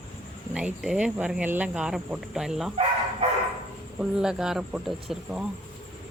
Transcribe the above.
Night பாருங்கள், எல்லாம் காரை போட்டுட்டோம். எல்லாம் ஃபுல்லாக காரை போட்டு வச்சுருக்கோம்.